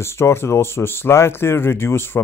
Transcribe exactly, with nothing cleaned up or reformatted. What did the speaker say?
Started also slightly reduced from.